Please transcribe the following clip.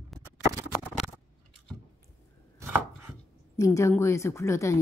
냉장고에서 굴러다니는.